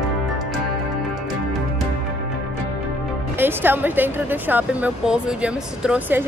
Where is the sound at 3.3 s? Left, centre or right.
Centre.